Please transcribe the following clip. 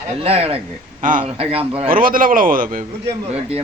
எல்லாம் கிடக்கு. 1 ரூபாய்க்கு 50 ரூபா. ஒரு பத்தில் எவ்வளோ போகுது அப்போ? நூற்றி.